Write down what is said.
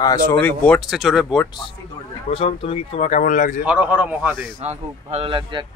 আর সৌভিক বোটসে চড়বে, বোটস। প্রথম তুমি কি, তোমার কেমন লাগছে? হর হর মহাদেব। হ্যাঁ, খুব ভালো লাগছে।